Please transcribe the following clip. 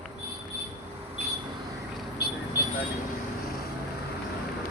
There is some value.